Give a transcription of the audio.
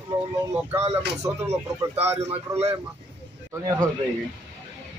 Los locales, a nosotros los propietarios, no hay problema. Antonio Rodríguez.